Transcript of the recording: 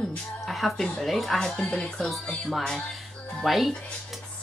I have been bullied. I have been bullied because of my weight.